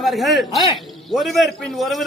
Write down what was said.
அவர்கள் ஒருவர் பின் ஒருவர்.